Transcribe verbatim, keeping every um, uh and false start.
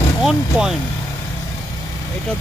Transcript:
On point. এটা।